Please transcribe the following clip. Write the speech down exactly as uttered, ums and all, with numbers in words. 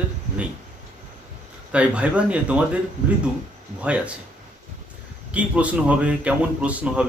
নেই। তাই ভাইবা নিয়ে তোমাদের মৃদু ভয় আছে, কি প্রশ্ন হবে, কেমন প্রশ্ন হবে।